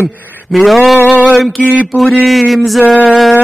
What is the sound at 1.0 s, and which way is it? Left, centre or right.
Male singing, right.